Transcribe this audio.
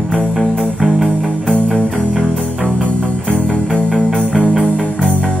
(no speech)